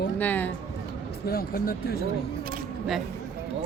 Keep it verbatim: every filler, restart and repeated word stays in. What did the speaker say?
네. 그냥 건너뛰어줘. 네.